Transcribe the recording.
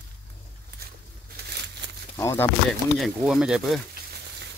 เอาตามแยกมึงแย่งกูไม่ใช่เพื่อ